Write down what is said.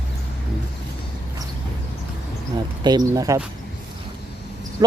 เต็มนะครับ